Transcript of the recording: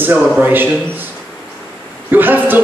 Celebrations. You'll have to